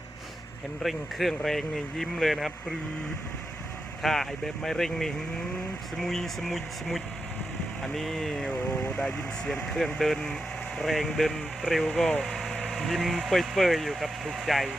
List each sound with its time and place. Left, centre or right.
0.8 s speech: centre
4.0 s speech: centre
8.7 s speech: left
9.7 s speech: centre